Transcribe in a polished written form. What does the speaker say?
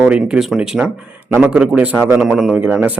power increase பண்ணிச்சுன்னா நமக்கு இருக்கக்கூடிய சாதாரணமான நோய்களான